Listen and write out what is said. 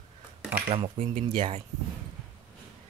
hoặc là một viên pin dài.